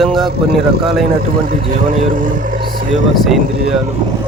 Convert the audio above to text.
విధంగా కొన్ని రకాలైనటువంటి జీవన ఎరువులు, సేవ సేంద్రియాలు.